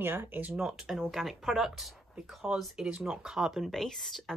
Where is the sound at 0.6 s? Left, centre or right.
Centre.